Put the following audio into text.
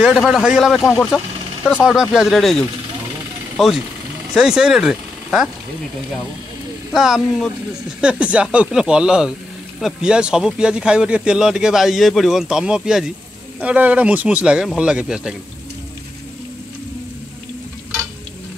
Rate ଫେଟ୍ ହେଇଗଲା ପରେ କ'ଣ କରୁଛ? ତାର 100 ଟଙ୍କା ପିଆଜ ରେଟ୍ ହେଇଯାଉଛି, ହେଉଛି ସେଇ ରେଟ୍ରେ। ହାଁ, ନା, ଯାହା ହଉ, କିନ୍ତୁ ଭଲ। ଆଉ ପିଆଜ, ସବୁ ପିଆଜି ଖାଇବ, ଟିକେ ତେଲ ଟିକେ ଇଏ ପଡ଼ିବ। ତମ ପିଆଜି ଗୋଟେ ମୁସମୁସ ଲାଗେ, ଭଲ ଲାଗେ ପିଆଜଟା କିନ୍ତୁ।